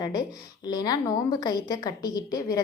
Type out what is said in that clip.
இல்லைன்னா நோன்பு கயித்தை கட்டிக்கிட்டு.